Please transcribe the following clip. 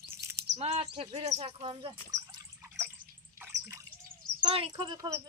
માથે ભીરો આખો આમ જો. પાણી ખોબે ખોબે.